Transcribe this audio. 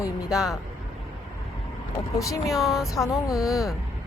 입니다. 보시면 산홍은